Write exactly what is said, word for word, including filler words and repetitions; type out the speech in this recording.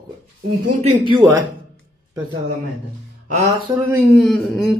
Un punto in più, eh. Pensavo veramente. Ah, solo in, in.